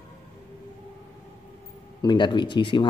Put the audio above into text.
Mình đặt vị trí sim.